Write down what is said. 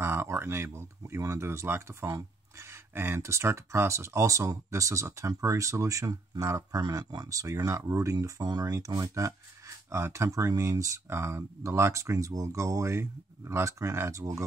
or enabled, what you want to do is lock the phone. And to start the process, also, this is a temporary solution, not a permanent one. So you're not rooting the phone or anything like that. Temporary means the lock screens will go away, the lock screen ads will go